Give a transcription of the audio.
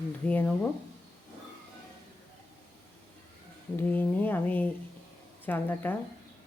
ধুয়ে নেব। ধুয়ে নিয়ে আমি এই চালতাটা।